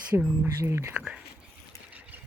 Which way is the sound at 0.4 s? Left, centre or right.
Right.